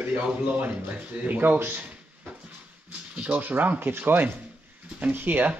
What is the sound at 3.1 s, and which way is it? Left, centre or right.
Speech, right.